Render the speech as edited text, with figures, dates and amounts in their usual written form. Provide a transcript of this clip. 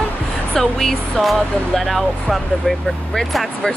So we saw the let out from the Red Sox versus